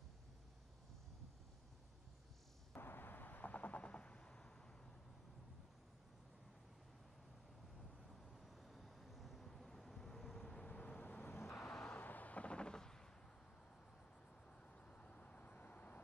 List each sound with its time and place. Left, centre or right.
2.7 s a sound: left; by 4.5 s centre
8.1 s vehicle: centre
11.0 s vehicle: left
11.3 s vehicle: left
11.8 s a sound: left; by 13.1 s centre
14.9 s vehicle: left